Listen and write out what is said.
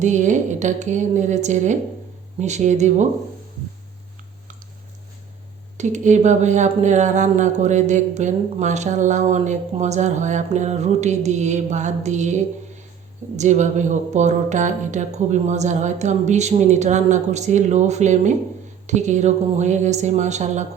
দিয়ে এটাকে নেড়ে চেড়ে মিশিয়ে দিব। ঠিক এইভাবে আপনারা রান্না করে দেখবেন, মাশাআল্লাহ অনেক মজার হয়। আপনারা রুটি দিয়ে, ভাত দিয়ে, যেভাবে হোক পরোটা, এটা খুবই মজার হয়। তো আমি 20 মিনিট রান্না করছি লো ফ্লেমে, ঠিক এরকম হয়ে গেছে মাশাআল্লাহ।